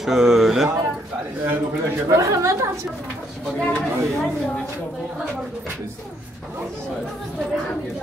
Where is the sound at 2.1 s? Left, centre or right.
Right.